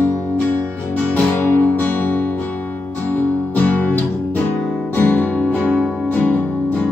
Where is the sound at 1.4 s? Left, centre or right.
Left.